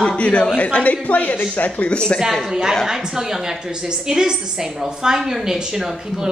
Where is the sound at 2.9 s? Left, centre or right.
Centre.